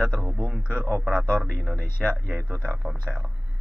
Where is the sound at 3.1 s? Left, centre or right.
Right.